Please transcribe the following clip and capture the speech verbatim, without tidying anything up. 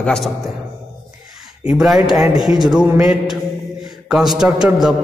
लगा सकते हैं। Ebright and his roommate constructed the.